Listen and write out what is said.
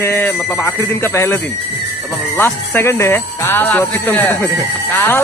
मतलब आखिरी दिन का पहले दिन, मतलब लास्ट सेकंड है, उसके बाद कीर्तन खत्म हो जाएगा।